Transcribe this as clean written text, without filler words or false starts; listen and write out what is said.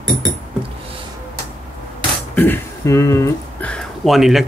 One.